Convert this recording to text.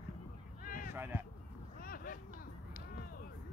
Let's try that.